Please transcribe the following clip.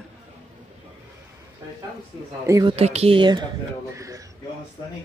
И вот такие.